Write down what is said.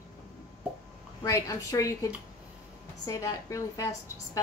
Right, I'm sure you could say that really fast.